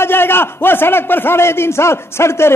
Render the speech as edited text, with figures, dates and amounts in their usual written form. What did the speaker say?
जाएगा, वो सड़क पर 3.5 साल सड़ते।